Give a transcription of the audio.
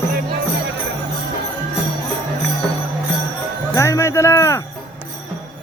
Line माहिती.